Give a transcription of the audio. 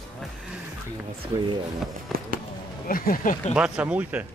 Baca mujte?